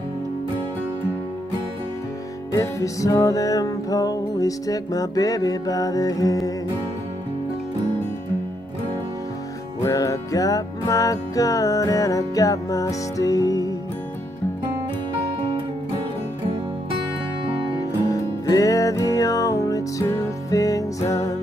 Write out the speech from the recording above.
If you saw them police take my baby by the hand. Well, I got my gun and I got my steel. They're the only two things I